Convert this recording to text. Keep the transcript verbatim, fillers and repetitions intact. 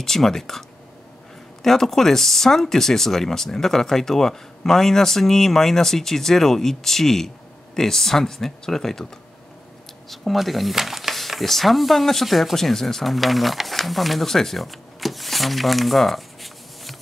いちまでか。で、あとここでさんっていう整数がありますね。だから回答は、マイナスに、マイナスいち、ゼロ、いちでさんですね。それが回答と。そこまでがにばん。で、さんばんがちょっとややこしいんですね。さんばんが。さんばんめんどくさいですよ。さんばんが、